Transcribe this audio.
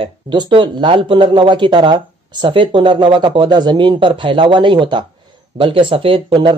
दोस्तों, लाल पुनर्नवा की तरह सफ़ेद पुनर्नवा का पौधा ज़मीन पर फैला हुआ नहीं होता, बल्कि सफ़ेद।